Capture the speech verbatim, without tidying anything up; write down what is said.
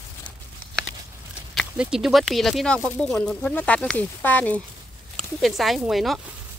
ได้กินอยู่เบิดปีแล้วพี่น้องผักบุ้งมันเพิ่นมาตัดจังซี่ป้านี่ มันเป็นสายห่วยเนาะ